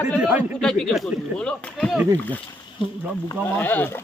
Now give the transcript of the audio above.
কোথায় থেকে করবি বলো? সব বুকা মাছ।